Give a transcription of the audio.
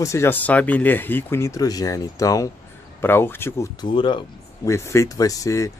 Vocês já sabem, ele é rico em nitrogênio, então para a horticultura o efeito vai ser